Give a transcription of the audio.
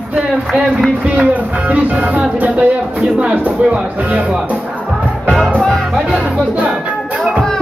Angry Beavers, 3.16 АТФ. Не знаю, что было, что не было. Поддержим Густав!